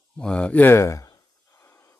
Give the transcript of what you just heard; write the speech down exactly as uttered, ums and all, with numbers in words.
어, 예.